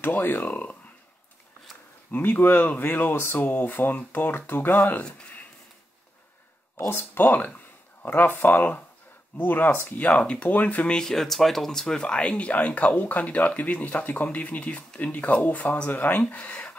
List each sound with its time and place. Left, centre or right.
0.0 s speech: left
2.1 s speech: left
6.9 s speech: left
10.0 s speech: left
10.9 s speech: centre; by 16.7 s left